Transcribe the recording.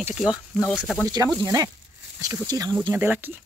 Aqui, ó. Nossa, tá bom de tirar a mudinha, né? Acho que eu vou tirar uma mudinha dela aqui.